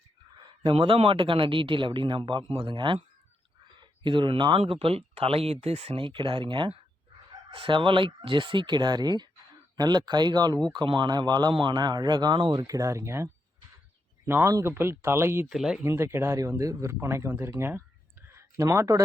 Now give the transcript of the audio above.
இந்த முத மாட்டுக்கான டீட்டெயில் அப்படின்னு நம்ம பார்க்கும்போதுங்க, இது ஒரு 4 பல் தலையீத்து சினை கிடாரிங்க. செவலை ஜெஸ்ஸி கிடாரி, நல்ல கைகால் ஊக்கமான வளமான அழகான ஒரு கிடாரிங்க. 4 பல் தலையீத்தில் இந்த கிடாரி வந்து விற்பனைக்கு வந்துருக்குங்க. இந்த மாட்டோட